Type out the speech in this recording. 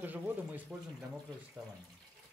Эту же воду мы используем для мокрого ситования.